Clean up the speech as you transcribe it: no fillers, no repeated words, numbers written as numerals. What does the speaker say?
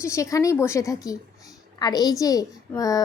সেখানেই বসে থাকি। আর এই যে।